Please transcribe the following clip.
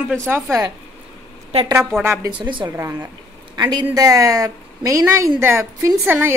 Examples of டெட்ராபோடா அப்படின்னு சொல்லி சொல்கிறாங்க. அண்ட் இந்த மெயினாக இந்த ஃபின்ஸ் எல்லாம்.